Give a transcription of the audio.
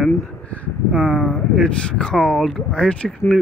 It's called Isaac.